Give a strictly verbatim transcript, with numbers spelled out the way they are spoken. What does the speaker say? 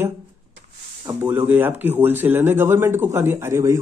अब बोलोगे आप कि होलसेलर ने गवर्नमेंट को कहा दिया, अरे भाई।